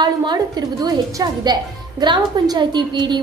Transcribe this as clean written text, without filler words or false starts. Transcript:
ಹಾಳು ಮಾಡುತ್ತಿರುವುದು ಹೆಚ್ಚಾಗಿದೆ. ಗ್ರಾಮ ಪಂಚಾಯಿತಿ ಪಿಡಿಒ.